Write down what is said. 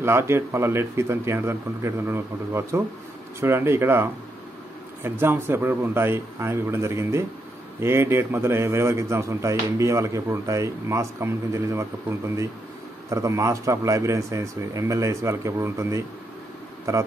Last date మళ్ళీ late fee 320 date కావచ్చు. చూడండి, ఇక్కడ ఎగ్జామ్స్ ఎప్పుడెప్పుడు ఉంటాయి అని ఇవ్వడం జరిగింది. ఏ డేట్ మధ్యలో ఏ వరకు ఎగ్జామ్స్ ఉంటాయి, ఎంబీఏ వాళ్ళకి ఎప్పుడు ఉంటాయి, mass communication journalism వాళ్ళకి ఎప్పుడు ఉంటుంది, తర్వాత master of library science MLISc వాళ్ళకి ఎప్పుడు ఉంటుంది, తర్వాత.